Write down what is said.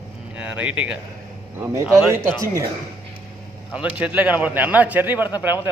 Right ఇక మిగతాది touching. అందరూ చేతులే కనబడుతుంది అన్న. చెర్రీ పడుతున్న ప్రేమతో.